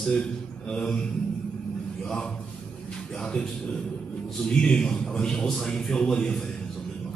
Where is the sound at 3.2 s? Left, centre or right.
Centre.